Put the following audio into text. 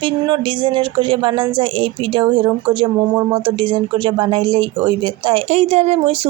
বিভিন্ন ডিজাইনের করে বানান যায়, এই পিঠাও হেরম করে মোমোর মতো ডিজাইন করে বানাইলেই হইবে। তাই এই ধারে মুই।